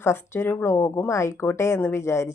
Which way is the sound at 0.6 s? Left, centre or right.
Left.